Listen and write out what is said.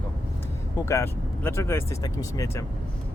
Łukasz, dlaczego jesteś takim śmieciem?